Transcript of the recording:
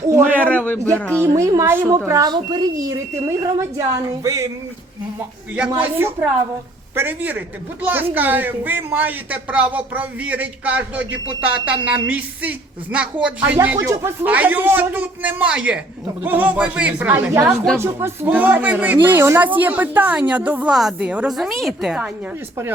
Мера Орган, вибирали. який ми маємо Що право дальше? перевірити. Ми громадяни. Ви якось Маємо право. перевірити. Будь ласка, Перевірити. ви маєте право провірити кожного депутата на місці знаходження А я хочу його. А його послухати, що тут немає. Кого ви вибрали? А я хочу послухати. Кого ви вибрали? Ні, у нас є питання до влади, розумієте? Питання. Є порядок.